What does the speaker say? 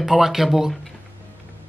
Power cable.